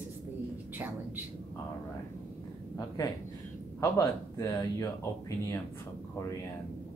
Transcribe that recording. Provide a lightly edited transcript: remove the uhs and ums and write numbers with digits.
Is the challenge. All right. Okay. How about your opinion for Korean?